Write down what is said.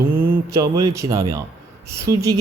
중점을 지나며 수직이.